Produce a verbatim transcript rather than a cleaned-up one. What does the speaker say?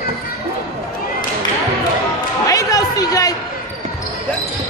There you go, C J.